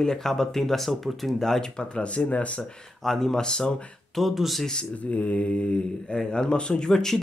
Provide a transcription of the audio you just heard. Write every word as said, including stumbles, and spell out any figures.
Ele acaba tendo essa oportunidade para trazer nessa animação todos esses, é, animação divertida.